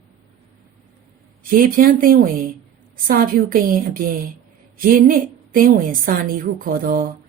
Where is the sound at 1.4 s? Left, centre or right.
Right.